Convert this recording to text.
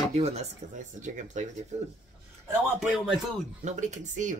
Doing this because I said you're going to play with your food. I don't want to play with my food. Nobody can see you.